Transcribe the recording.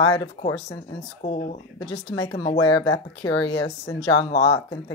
Of course, in school, but just to make them aware of Epicurus and John Locke and things.